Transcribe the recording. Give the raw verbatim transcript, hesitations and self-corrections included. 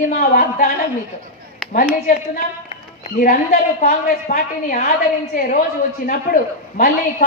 మా వాగ్దానం మీకు. మళ్ళీ చెప్తున్నా, మీరందరూ కాంగ్రెస్ పార్టీని ఆదరించే రోజు వచ్చినప్పుడు మళ్ళీ.